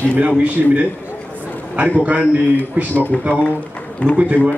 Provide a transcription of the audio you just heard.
Shimira wishimire, ariko kandi kwishima kurutaho ni ukwitegura.